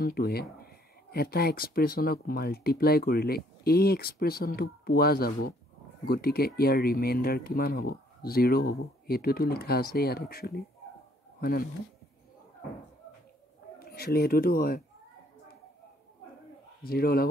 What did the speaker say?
এটা এক্সপ্ৰেশ্যনক মাল্টিপ্লাই কৰিলে এই এক্সপ্ৰেশ্যনটো পোৱা যাব। গতিকে ইয়াৰ ৰিমাইণ্ডাৰ কিমান হ'ব? জিৰ' হ'ব। সেইটোৱেতো লিখা আছে ইয়াত একচুৱেলি, হয়নে নহয়? একচুৱেলি সেইটোতো হয়, জিৰ' ওলাব।